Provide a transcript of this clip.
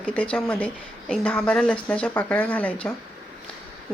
की त्याच्यामध्ये एक 10-12 लसणाच्या पाकळ्या घालायच्या.